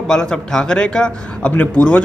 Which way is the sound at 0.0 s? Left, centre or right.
Centre.